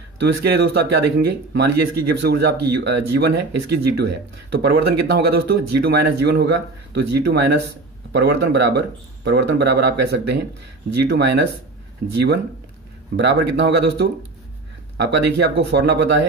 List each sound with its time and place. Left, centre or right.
0.2 s speech: right